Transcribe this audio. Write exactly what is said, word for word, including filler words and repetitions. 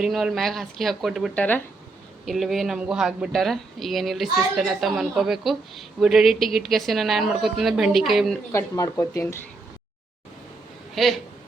ಅಲ್ಲಿ ಮ್ಯಾಗ ಹಾಸಿಗೆ ಹಾಕಿ ಬಿಟ್ಟಾರ, ಇಲ್ಲಿ ಭೀ ನಮಗೂ ಹಾಕ್ಬಿಟ್ಟಾರ. ಏನಿಲ್ಲ, ಶಿಸ್ತನತ್ತ ಮನ್ಕೋಬೇಕು. ವಿಡಿಯೋ ಎಡಿಟಿಗೆ ಇಟ್ಕೆಸಿನ ನಾನು ಏನು ಮಾಡ್ಕೋತೀನಿ, ಬೆಂಡಿಕಾಯಿ ಕಟ್ ಮಾಡ್ಕೋತೀನಿ ರೀ. ಹೇ.